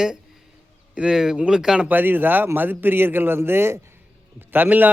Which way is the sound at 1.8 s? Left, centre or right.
Right.